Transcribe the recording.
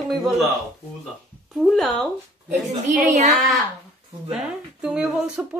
তুমি বলো। Pulao. Pulao. It's biryani. হ্যাঁ, তুমি বলছো।